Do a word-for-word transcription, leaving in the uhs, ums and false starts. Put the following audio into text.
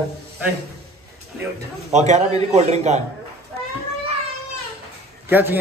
और कह रहा मेरी कोल्ड ड्रिंक कहाँ है? क्या चाहिए?